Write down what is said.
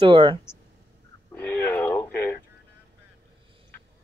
Sure. Yeah, okay.